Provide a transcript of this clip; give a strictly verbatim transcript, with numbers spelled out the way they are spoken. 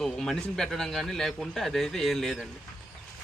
ఒక మనిషిని పెట్టడం కానీ లేకుంటే అదైతే ఏం లేదండి.